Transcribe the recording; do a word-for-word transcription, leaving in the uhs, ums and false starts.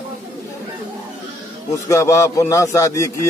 उसका बाप ना शादी किया।